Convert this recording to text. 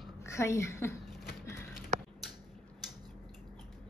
可以。